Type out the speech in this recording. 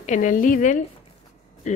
En el Lidl.